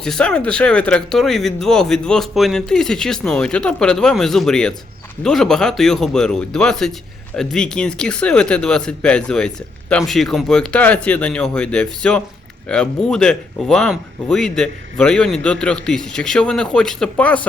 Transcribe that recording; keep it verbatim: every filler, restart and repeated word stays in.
Ці самі дешеві трактори від двох, від двох з половиною тисяч існують. Ото перед вами зубрець. Дуже багато його беруть. двадцять дві кінських сили, Т двадцять п'ять зветься. Там ще й комплектація до нього йде, все буде, вам вийде в районі до трьох тисяч. Якщо ви не хочете паса,